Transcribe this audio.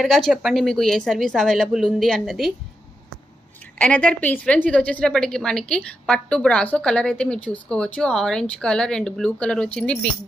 గా చెప్పండి మీకు ఏ సర్వీస్ అవైలబుల్ ఉంది అన్నది. Another piece friends, ఇది వచ్చేసేటప్పటికి మనకి పట్టు బ్రాసో కలర్ అయితే మీరు చూసుకోవచ్చు. Orange colour and blue colour వచ్చింది. బిగ్.